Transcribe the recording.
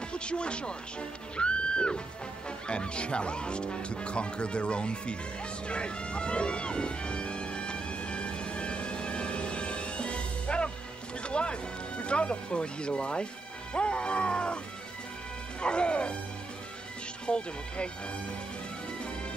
Put you in charge. And challenged to conquer their own fears. Adam, he's alive. We found him. Oh, he's alive? Just hold him, okay?